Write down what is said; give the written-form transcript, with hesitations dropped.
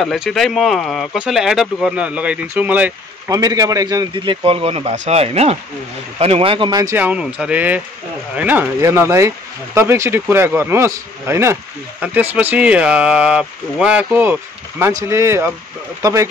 हरूलाई चाहिँ दाइ म कसैलाई एडप्ट गर्न लगाइदिन्छु। मलाई अमेरिकाबाट एकजना दिदीले कल गर्नु भएको छ होइन, अनि उहाँको मान्छे आउनुहुन्छ अरे होइन हेर्नलाई, तपाईँ एकचोटि कुरा गर्नुहोस् होइन। अनि त्यसपछि उहाँको मान्छेले अब तपाईँ।